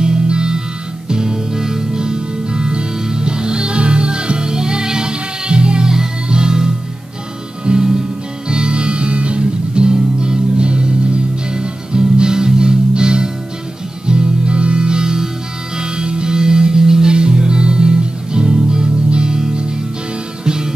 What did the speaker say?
Oh, yeah, yeah.